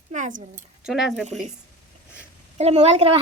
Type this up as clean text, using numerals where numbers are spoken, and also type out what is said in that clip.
না আসবে না। চলে আসবে পুলিশ। তাহলে মোবাইল কেন?